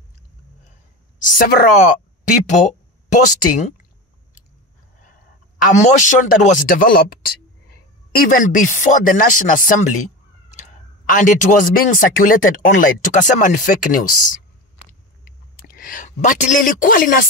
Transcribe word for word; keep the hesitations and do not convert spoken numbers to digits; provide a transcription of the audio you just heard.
Several people posting a motion that was developed even before the National Assembly and it was being circulated online. Tukasema ni fake news. But lilikuwa lina.